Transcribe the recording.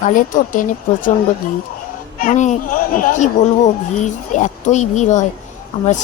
সকালে তো ট্রেনে প্রচণ্ড ভিড়, মানে কি বলবো, ভিড় এতই ভিড় হয়। আমরা।